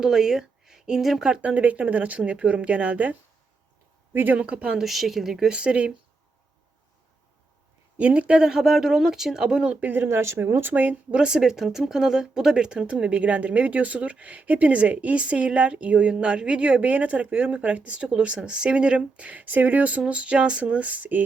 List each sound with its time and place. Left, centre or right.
0.0 s speech: centre
1.4 s speech: right
4.1 s speech: right
4.4 s speech: right
4.8 s speech: centre
5.5 s speech: right
7.9 s speech: right
8.4 s speech: centre
9.6 s speech: right
10.1 s speech: right
11.1 s speech: centre; by 21.2 s right